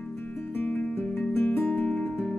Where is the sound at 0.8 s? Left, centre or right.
Left.